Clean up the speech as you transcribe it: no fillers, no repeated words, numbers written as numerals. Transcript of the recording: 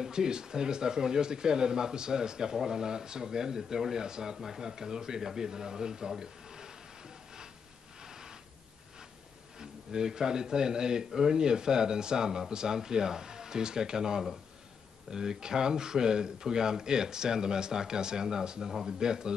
En tysk tv-station. Just ikväll är de atmosfäriska förhållandena så väldigt dåliga så att man knappt kan urskilja bilden överhuvudtaget. Kvaliteten är ungefär densamma på samtliga tyska kanaler. Kanske program 1 sänder med en starkare sändare, så den har vi bättre.